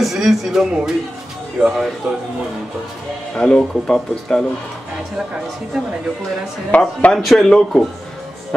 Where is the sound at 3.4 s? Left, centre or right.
Centre.